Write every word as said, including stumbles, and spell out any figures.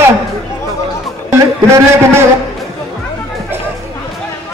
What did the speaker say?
इधर।